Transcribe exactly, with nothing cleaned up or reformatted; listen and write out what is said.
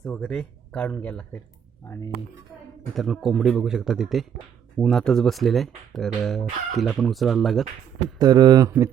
वगैरे काढून घ्यायला लागते. आणि मित्रांनो, कोंबडी बघू शकता, तिथे उन्हातच बसलेलं आहे, तर अ, तिला पण उचलायला लागत. तर अ, मित्र.